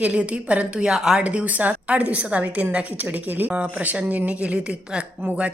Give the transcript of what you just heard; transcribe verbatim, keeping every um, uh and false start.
केली होती, परंतु या आठ दिवसात आठ दिवसात आम्ही तीनदा खिचडी केली. अं, प्रशांतजींनी केली होती मुगाची.